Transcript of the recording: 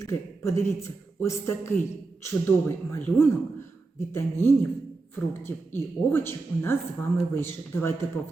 Подивіться, ось такий чудовий малюнок вітамінів, фруктів і овочів у нас з вами вийшов. Давайте.